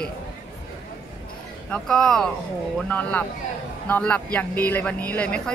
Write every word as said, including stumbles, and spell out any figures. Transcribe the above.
แล้วก็โอ้โหนอนหลับ นอนหลับอย่างดีเลยวันนี้เลยไม่ค่อย